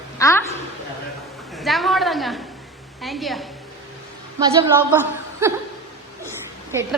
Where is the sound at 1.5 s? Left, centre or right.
Centre.